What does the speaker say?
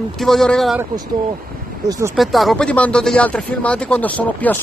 Ti voglio regalare questo spettacolo, poi ti mando degli altri filmati quando sono più a